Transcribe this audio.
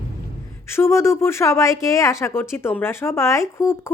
শুভ দুপুর সবাইকে, আশা করছি তোমরা সবাই খুব খুব।